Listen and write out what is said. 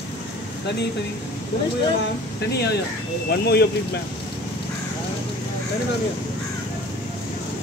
Sunny, Sunny. Sunny, yeah. One more here, please, ma'am. Sunny ma'am here.